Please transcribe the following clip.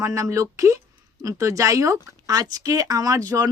আমার নাম লক্ষ্মী। তো যাই হোক, আজকে আমার।